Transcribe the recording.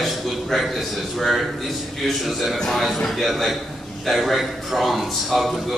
Good practices where institutions, MFIs will get like direct prompts how to go.